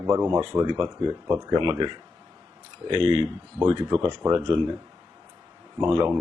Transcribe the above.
একবারও মার্ক্সবাদী পথকে আমাদের এই বইটি প্রকাশ করার জন্য বাংলা।